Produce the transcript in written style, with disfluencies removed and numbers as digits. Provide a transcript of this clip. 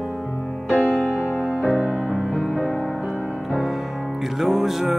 Illusion.